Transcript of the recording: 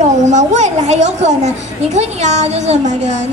我们未来有可能，你可以啊，就是买个。